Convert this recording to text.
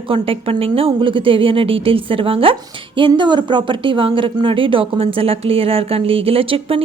Contact பண்ணிங்கன்னா உங்களுக்கு தேவையான டீட்டெயில்ஸ் தருவாங்க. எந்த ஒரு ப்ராப்பர்ட்டி வாங்குறதுக்கு முன்னாடி டாக்குமெண்ட்ஸ் எல்லாம் கிளியராக இருக்கான்னு லீகலாக செக் பண்ணி.